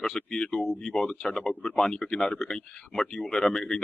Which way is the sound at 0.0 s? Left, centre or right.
Centre.